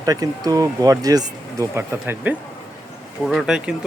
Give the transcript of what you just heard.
এটা কিন্তু গর্জিয়াস দোপাট্টা থাকবে, পুরোটাই কিন্তু।